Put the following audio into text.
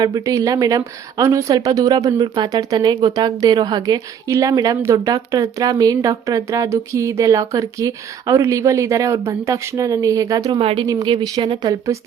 ಮಾಡಿಬಿಟ್ಟು, ಇಲ್ಲ ಮೇಡಮ್, ಅವನು ಸ್ವಲ್ಪ ದೂರ ಬಂದ್ಬಿಟ್ಟು ಮಾತಾಡ್ತಾನೆ ಗೊತ್ತಾಗದೇ ಇರೋ ಹಾಗೆ. ಇಲ್ಲ ಮೇಡಮ್, ದೊಡ್ಡ ಡಾಕ್ಟ್ರ್ ಹತ್ರ, ಮೇನ್ ಡಾಕ್ಟ್ರ್ ಹತ್ರ ಅದು ಕೀ ಇದೆ, ಲಾಕರ್ ಕೀ. ಅವರು ಲೀವಲ್ಲಿ ಇದ್ದಾರೆ. ಅವ್ರು ಬಂದ ತಕ್ಷಣ ನಾನು ಹೇಗಾದರೂ ಮಾಡಿ ನಿಮಗೆ ವಿಷಯನ ತಲುಪಿಸ್ತೀನಿ.